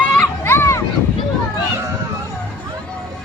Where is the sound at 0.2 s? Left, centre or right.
Left.